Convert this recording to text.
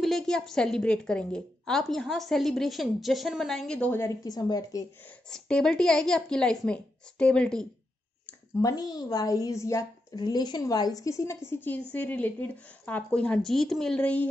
मिलेगी, आप सेलिब्रेट करेंगे, आप यहाँ सेलिब्रेशन जश्न मनाएंगे 2021 में बैठ के। स्टेबिलिटी आएगी आपकी लाइफ में, stability money wise या रिलेशन वाइज, किसी ना किसी चीज़ से रिलेटेड आपको यहाँ जीत मिल रही।